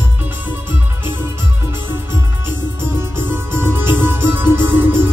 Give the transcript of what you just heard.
(no speech)